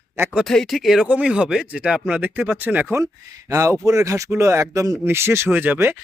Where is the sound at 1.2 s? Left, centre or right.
Centre.